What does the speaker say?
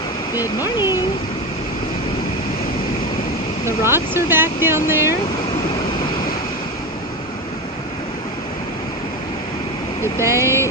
Good morning. The rocks are back down there. The bay